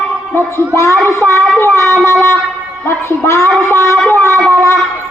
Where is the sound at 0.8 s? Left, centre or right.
Left.